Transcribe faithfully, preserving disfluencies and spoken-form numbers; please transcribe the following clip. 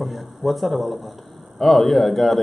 From you. What's that all about? Oh yeah, I got.